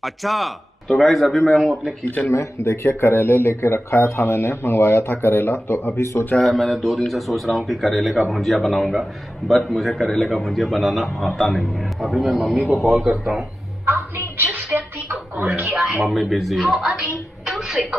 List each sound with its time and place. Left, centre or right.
0.0 s a man's voice: centre
2.2 s speech: left
6.3 s a man's voice: centre
13.8 s a sound: right
15.7 s a man's voice: centre